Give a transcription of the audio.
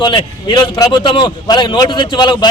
ఈ రోజు ప్రభుత్వము వాళ్ళకి నోటీస్ ఇచ్చి వాళ్ళకి.